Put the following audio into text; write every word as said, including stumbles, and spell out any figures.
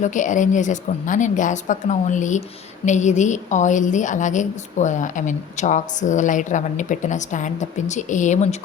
Arrange చేసేసుకుంటున్నాను. నేను gas పక్కన ఓన్లీ నెయ్యిది, ఆయిల్ది, అలాగే I mean chalks, lighter అవన్నీ పెట్టిన స్టాండ్ తప్పించి ఏం ఉంచుకో.